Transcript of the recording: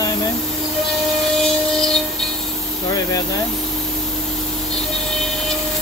Moment. Sorry about that.